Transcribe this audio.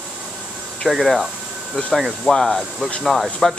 Check it out. This thing is wide, looks nice. About